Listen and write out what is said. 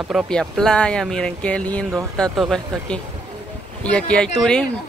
Propia playa, miren qué lindo está todo esto aquí. Y aquí hay turismo.